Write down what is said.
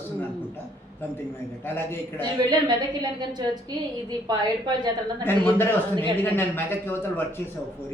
వస్తుంది అనుకుంటా, something like that. అలాగే ఇక్కడ నేను వెళ్ళాను, మెదక్ వెళ్ళాను కానీ చర్చ్కి. ఇది ఏడుపాయల జాతర అన్నది నాకు నేను ముందరే వస్తుంది, ఎందుకంటే నేను మెదక్ యువతలు వర్క్ చేసావు 4.